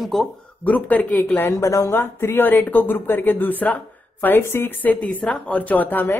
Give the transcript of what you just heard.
को ग्रुप करके एक लाइन बनाऊंगा, 3 और 8 को ग्रुप करके दूसरा, 5 6 से तीसरा और चौथा मैं।